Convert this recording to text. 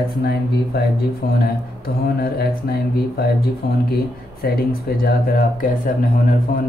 X9b 5G phone है तो Honor X9b 5G phone की सेटिंग्स पे जाकर आप कैसे अपने Honor phone.